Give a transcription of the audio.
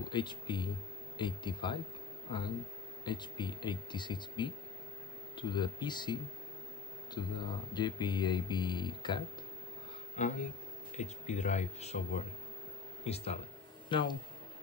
HP 85 and HP 86B to the PC, to the JPAB card and HP Drive software installed. Now